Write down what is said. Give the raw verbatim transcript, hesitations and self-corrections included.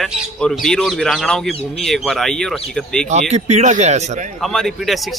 और वीर और वीरांगनाओं की भूमि, एक बार आइए और हकीकत देखिए। आपकी पीड़ा क्या है सर? हमारी पीड़ा।